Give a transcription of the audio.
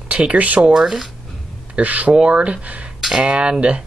Take your sword, and